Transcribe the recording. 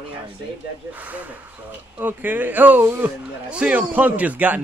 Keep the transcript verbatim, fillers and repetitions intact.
I saved, I just spent it. So Okay. Oh, C M Punk just got